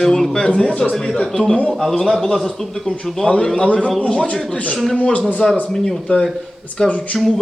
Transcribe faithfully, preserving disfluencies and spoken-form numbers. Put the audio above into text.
У Н П, Тому це сателіти, тобто, тому- але вона була заступником чудовою, і вона Але, але ви приймала участь у всіх процесах. погоджуєтесь, що не можна зараз мені отак як скажуть, чому ви.